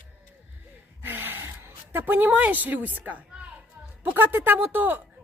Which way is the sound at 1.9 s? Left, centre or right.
Right.